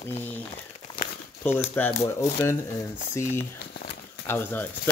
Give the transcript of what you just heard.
Let me pull this bad boy open and see. I was not expecting.